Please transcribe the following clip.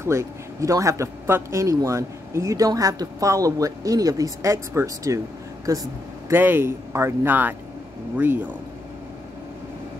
Click. You don't have to fuck anyone, and you don't have to follow what any of these experts do, because they are not real.